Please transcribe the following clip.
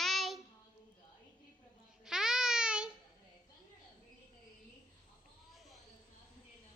Hi. Hi.